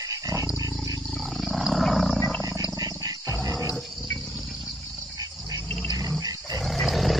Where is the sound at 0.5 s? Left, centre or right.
Right.